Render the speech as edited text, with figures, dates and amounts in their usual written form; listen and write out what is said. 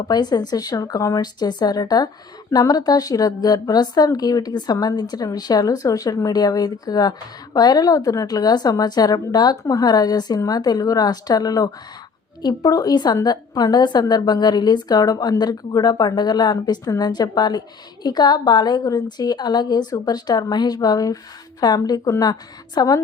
పై sensational comments చేశారట నమ్రత శిరోద్కర్. ప్రస్తుతానికి వీటికి సంబంధించిన విషయాలు సోషల్ మీడియా వేదికగా వైరల్ అవుతున్నట్లుగా సమాచారం. డాక్ మహారాజా సినిమా తెలుగు రాష్ట్రాలలో ఇప్పుడు ఈ పండగ సందర్భంగా రిలీజ్ కావడం అందరికీ కూడా పండగలా అనిపిస్తుందని చెప్పాలి. ఇక బాలయ్య గురించి అలాగే సూపర్ స్టార్ మహేష్ బాబు ఫ్యామిలీకి ఉన్న సంబంధం.